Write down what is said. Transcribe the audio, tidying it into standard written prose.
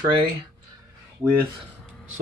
Tray with